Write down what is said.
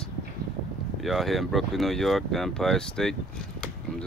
We out here in Brooklyn, New York, the Empire State. I'm just